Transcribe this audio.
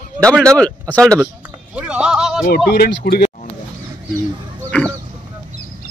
Double double assault double. ஓ 2 runs கொடுக்க.